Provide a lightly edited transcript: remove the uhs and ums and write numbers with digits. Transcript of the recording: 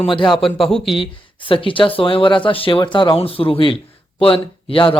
मध्ये आपण पाहू की सखीच्या स्वयंवराचा शेवटचा राऊंड सुरू होईल, पण या.